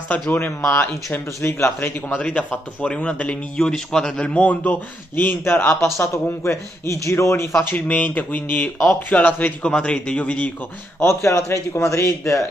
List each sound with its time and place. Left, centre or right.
0.1 s a sound: centre
1.1 s speech: left
2.2 s speech: centre
5.9 s a man's voice: left
7.7 s a sound: left
8.5 s speech: centre
11.0 s a man's voice: left